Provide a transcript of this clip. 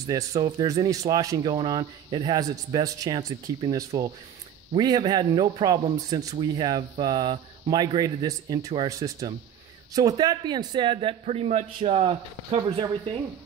This. So if there's any sloshing going on, it has its best chance of keeping this full. We have had no problems since we have migrated this into our system. So with that being said, that pretty much covers everything.